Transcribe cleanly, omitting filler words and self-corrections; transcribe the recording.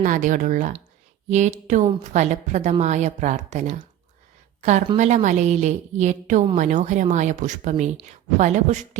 നാഥയോടുള്ള ഏറ്റവും ഫലപ്രദമായ പ്രാർത്ഥന. കർമ്മലമലയിലെ ഏറ്റവും മനോഹരമായ പുഷ്പമേ, ഫലപുഷ്ടി.